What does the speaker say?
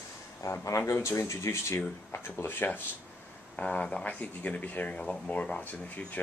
And I'm going to introduce to you a couple of chefs that I think you're going to be hearing a lot more about in the future.